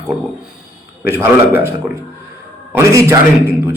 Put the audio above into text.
করব। বেশ ভালো লাগবে আশা করি। অনেকেই জানেন কিন্তু।